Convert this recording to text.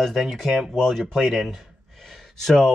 Then you can't weld your plate in. So